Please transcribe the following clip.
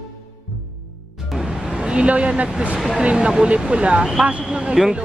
Ilaw yan na Krispy Kreme na kulay pula. Pasok lang kayo Yung